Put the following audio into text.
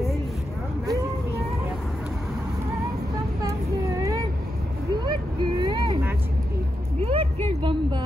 Nice, Bambam girl. Good girl. Magic. Good girl, Bamba.